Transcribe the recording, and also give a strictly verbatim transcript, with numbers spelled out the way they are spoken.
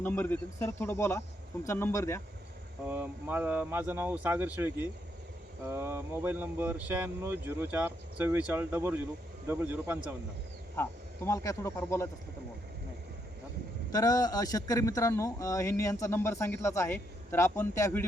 Number देतील. Sir, थोडं बोला, तुमचा नंबर द्या. अ, मा माझं नाव सागर शेळके. अ, मोबाईल नंबर शहाण्णव झिरो चार चव्वेचाळीस double zero double zero पंचावन्न. हां, तुम्हाला काय थोडंफार बोलायचं असलं तर बोला. नाही. तर अ, शेतकरी मित्रांनो, अ, ह्यांनी यांचा नंबर सांगितलाच आहे, तर आपण त्या व्हिडिओ.